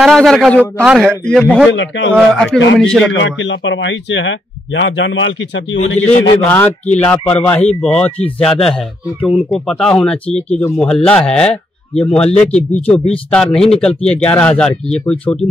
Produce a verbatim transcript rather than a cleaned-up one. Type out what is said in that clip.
ग्यारह हजार का जो तार है ये बहुत लटका हुआ है। आपके गांव में नीचे लटका हुआ है। की लापरवाही से है या जानमाल की क्षति होने की बिजली विभाग की लापरवाही बहुत ही ज्यादा है, क्योंकि उनको पता होना चाहिए कि जो मोहल्ला है ये मोहल्ले के बीचों बीच तार नहीं निकलती है ग्यारह हजार की, ये कोई छोटी।